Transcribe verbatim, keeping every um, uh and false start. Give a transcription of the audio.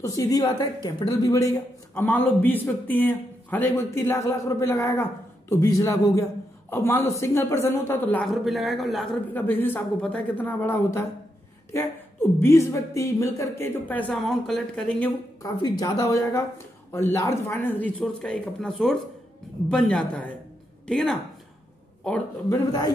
तो सीधी बात है कैपिटल भी बढ़ेगा। अब मान लो बीस व्यक्ति हैं, हर एक व्यक्ति लाख लाख रुपए लगाएगा तो बीस लाख हो गया। अब मान लो सिंगल पर्सन होता तो लाख रुपए लगाएगा, और लाख रुपए का बिजनेस आपको पता है कितना बड़ा होता है, ठीक है। तो बीस व्यक्ति मिलकर के जो पैसा अमाउंट कलेक्ट करेंगे वो काफी ज्यादा हो जाएगा और large finance resource का एक अपना सोर्स बन जाता है, ठीक है ना। और मैंने बताया।